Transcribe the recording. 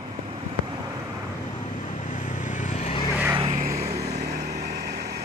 (no speech)